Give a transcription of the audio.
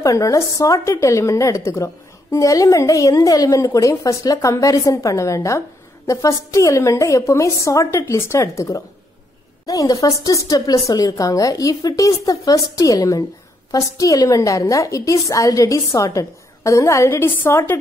பண்றோம்னா chartered element எடுத்துக்கிறோம். இந்த எலிமெண்ட்டை எந்த எலிமெண்ட் கூடயும் ஃபர்ஸ்ட்ல கம்பேரிசன் பண்ண வேண்டாம். இந்த ஃபர்ஸ்ட் எலிமெண்ட்டை எப்பவுமே சார்ட்டட் லிஸ்டா எடுத்துக்கிறோம். இந்த ஃபர்ஸ்ட் ஸ்டெப்ல சொல்லியிருக்காங்க, if it is the first element, first எலிமெண்டா இருந்தா it is already sorted. அது வந்து ஆல்ரெடி சார்ட்டட்.